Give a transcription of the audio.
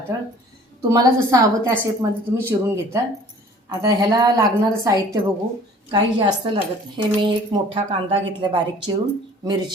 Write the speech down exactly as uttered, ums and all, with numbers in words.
तुम्हाला जसं हवं त्या शेपमध्ये तुम्ही चिरून घेता. आता ह्याला लागणारं साहित्य बघू, काही जास्त लागत नाही. हे मी एक मोठा कांदा घेतला बारीक चिरून, मिरची.